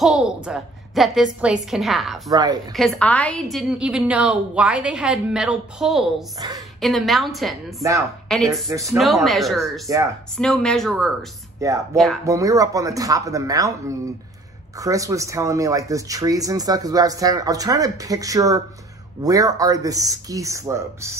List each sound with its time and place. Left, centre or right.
0.0 s a woman's voice: centre
2.3 s speech: centre
2.7 s a woman's voice: centre
8.6 s a woman's voice: centre
11.6 s speech: centre